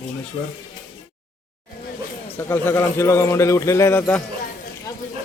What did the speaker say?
भुवनेश्वर. सकाळ सकाळ आमची लोक मंडळी उठलेले आहेत आता.